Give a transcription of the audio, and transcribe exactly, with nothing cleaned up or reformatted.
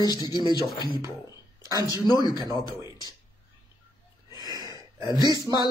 The image of people, and you know you cannot do it. Uh, this man.